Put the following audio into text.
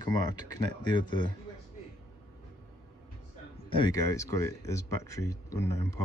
I might have to connect the other. There we go, it's got it as battery unknown part.